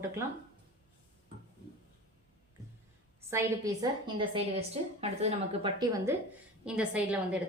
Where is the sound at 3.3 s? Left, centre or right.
Centre.